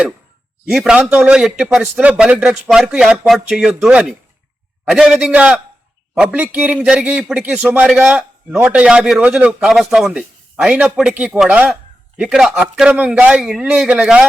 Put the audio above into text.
ఈ ప్రాంతంలో ఎట్టి పరిస్థితుల్లో bulk drugs park ఏర్పాటు చేయొద్దు అని. అదేవిధంగా పబ్లిక్ హీరింగ్ జరిగి ఇప్పటికీ సుమారుగా 150 రోజులు కావస్తా ఉంది. అయినప్పటికీ కూడా ఇక్కడ అక్రమంగా ఇల్లీగల్గా